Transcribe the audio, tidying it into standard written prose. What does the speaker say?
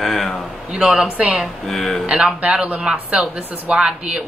Damn. You know what I'm saying? Yeah. And I'm battling myself. This is why I did